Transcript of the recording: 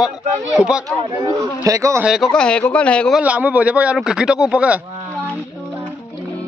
Hupak héko, hékokan, hékokan, hékokan lamí bojepak aru kíkítoku hupak.